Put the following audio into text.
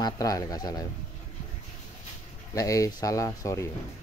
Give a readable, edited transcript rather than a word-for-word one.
Sumatera lek gak salah ya. Lek salah sorry ya.